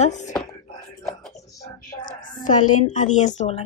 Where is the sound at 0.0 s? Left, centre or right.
Left.